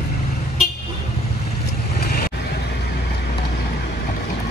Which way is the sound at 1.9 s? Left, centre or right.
Left.